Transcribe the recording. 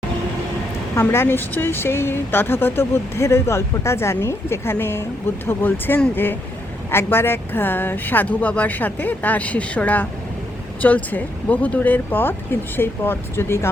আমরা নিশ্চয়ই সেই তথাগত বুদ্ধের ওই গল্পটা জানি, যেখানে বুদ্ধ বলছেন যে একবার এক সাধু বাবার সাথে তার শিষ্যরা চলছে, বহু দূরের পথ, কিন্তু সেই পথ যদি